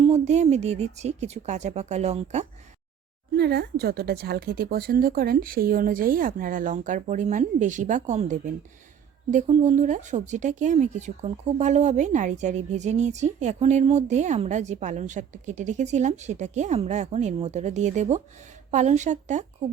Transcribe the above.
মধ্যে আমি দিয়ে দিচ্ছি কিছু কাঁচা পাকা লঙ্কা। আপনারা যতটা ঝাল খেতে পছন্দ করেন সেই অনুযায়ী আপনারা লঙ্কার পরিমাণ বেশি বা কম দেবেন। দেখুন বন্ধুরা, সবজিটাকে আমি কিছুক্ষণ খুব ভালোভাবে নাড়িচাড়ি ভেজে নিয়েছি। এখন এর মধ্যে আমরা যে পালং শাকটা কেটে রেখেছিলাম সেটাকে আমরা এখন এর মধ্যে দিয়ে দেব। পালং শাকটা খুব